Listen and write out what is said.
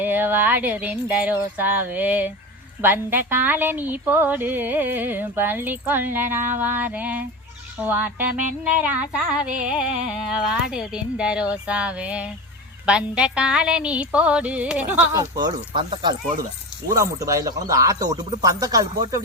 வாடுதிந்த ரோசாவே, வந்த கால நீ போடு, பள்ளி கொள்ள நான் வாரேன். வாட்டம் என்ன ராசாவே, வாடுதிந்த ரோசாவே, வந்த கால நீ போடு. பந்தக்கால் போடுவேன், பந்தக்கால் போடுவேன். ஊரா முட்டு வாயில கொண்டு ஆட்டை விட்டுவிட்டு பந்தக்கால் போட்டு.